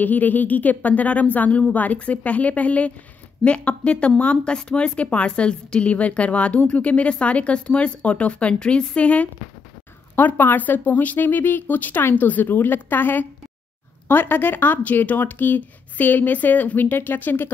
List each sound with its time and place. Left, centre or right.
0.0 s speech: left
10.1 s speech: left